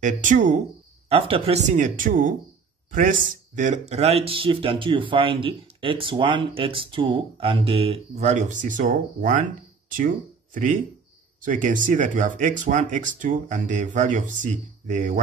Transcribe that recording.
A 2, after pressing a 2, press the right shift until you find x1, x2, and the value of c. So 1, 2, 3. So you can see that we have x1, x2, and the value of c, the